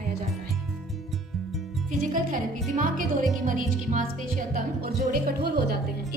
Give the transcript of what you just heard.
जाता है। Physical therapy, दिमाग के दौरे की मरीज की मांसपेशियां तंग और जोड़े कठोर हो जाते हैं।